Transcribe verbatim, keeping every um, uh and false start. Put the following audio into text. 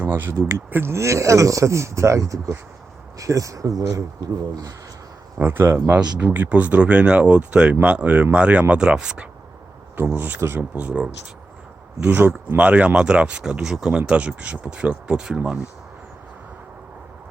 Masz długi? Nie, no co ty, tak, tylko pierdolę, kurwa. A te, masz długi pozdrowienia od tej Ma, y, Maria Madrawska. To możesz też ją pozdrowić. Dużo, Maria Madrawska, dużo komentarzy pisze pod, fi- pod filmami.